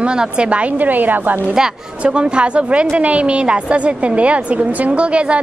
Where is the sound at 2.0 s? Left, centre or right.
Right.